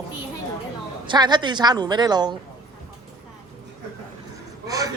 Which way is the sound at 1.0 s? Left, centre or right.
Centre.